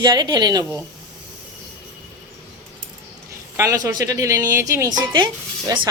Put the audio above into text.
জারে ঢেলে নেব। কালো সর্ষেটা ঢেলে নিয়েছি মিক্সিতে। এবার।